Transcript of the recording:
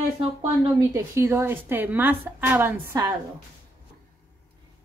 Eso cuando mi tejido esté más avanzado.